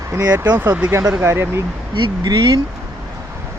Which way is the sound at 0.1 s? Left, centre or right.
Right.